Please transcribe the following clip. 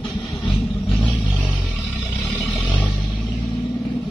(no speech)